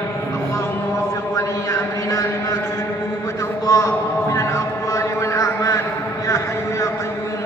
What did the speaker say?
اللهم وفق ولي أمرنا لما تحبه وترضاه من الأقوال والأعمال، يا حي يا قيوم.